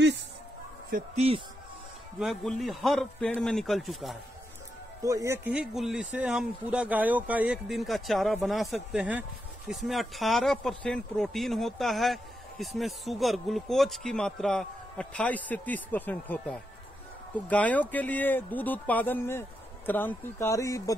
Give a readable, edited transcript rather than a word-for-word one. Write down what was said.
20 से 30 जो है गुल्ली हर पेड़ में निकल चुका है। तो एक ही गुल्ली से हम पूरा गायों का एक दिन का चारा बना सकते हैं। इसमें 18% प्रोटीन होता है, इसमें शुगर ग्लूकोज की मात्रा 28 से 30% होता है। तो गायों के लिए दूध उत्पादन में क्रांतिकारी।